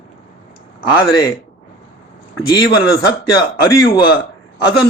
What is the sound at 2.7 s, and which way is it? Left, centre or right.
Speech, centre.